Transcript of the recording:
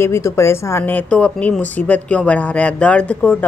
भी तो परेशान है, तो अपनी मुसीबत क्यों बढ़ा रहा है? दर्द को।